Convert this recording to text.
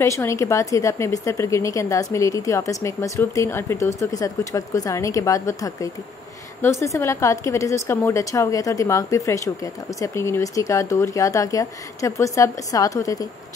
Fresh होने के बाद सीधा अपने बिस्तर पर गिरने के अंदाज में लेटी थी। ऑफिस में एक मसरूफ़ दिन और फिर दोस्तों के साथ कुछ वक्त गुजारने के बाद वो थक गई थी। दोस्तों से मुलाकात की वजह से उसका मूड अच्छा हो गया था और दिमाग भी फ्रेश हो गया था। उसे अपनी यूनिवर्सिटी का दौर याद आ गया जब वो सब साथ होते थे।